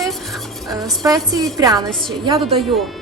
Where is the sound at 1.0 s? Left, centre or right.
Centre.